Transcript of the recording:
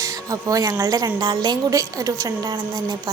അപ്പോൾ ഞങ്ങളുടെ രണ്ടാളുടെയും കൂടി ഒരു ഫ്രണ്ടാണെന്ന് തന്നെ.